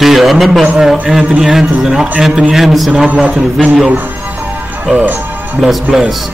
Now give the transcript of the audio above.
Yeah, I remember Anthony Anderson. I was watching a video. Bless, bless.